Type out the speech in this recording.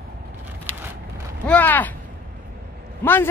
와! 만세!